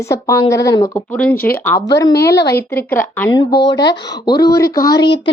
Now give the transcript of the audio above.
ஏசப்பாங்கிறத நமக்கு புரிஞ்சு அவர் மேலே வைத்திருக்கிற அன்போட ஒரு ஒரு காரியத்தில்.